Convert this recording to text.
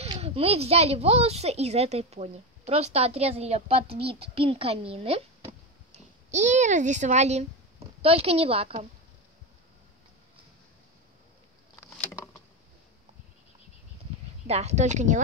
Мы взяли волосы из этой пони. Просто отрезали ее под вид пинкамины и разрисовали. Только не лаком. Да, только не лаком.